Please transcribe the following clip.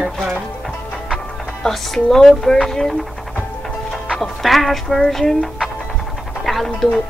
A slowed version, a fast version. I'll do.